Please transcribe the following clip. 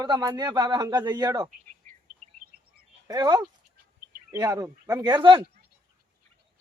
તો માન્ય હવે હંગા જઈએ હેડો. એ હો, એ હારું, તમે ઘેર છો ને?